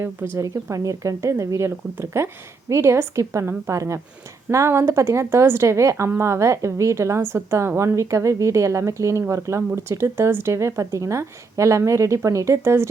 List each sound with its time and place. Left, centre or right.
0.3 s a woman's voice: right
1.7 s a woman's voice: right